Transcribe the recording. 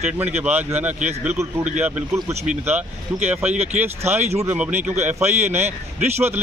Statement के बाद जो है ना केस बिल्कुल टूट गया, बिल्कुल कुछ भी नहीं था, क्योंकि FIA का केस था ही झूठ पे मबनी, क्योंकि FIA ने रिश्वत।